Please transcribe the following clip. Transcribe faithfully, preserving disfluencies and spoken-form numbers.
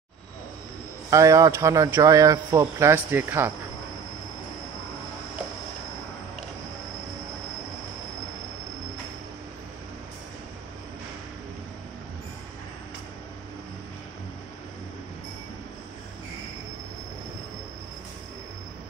I R tunnel dryer for plastic cup.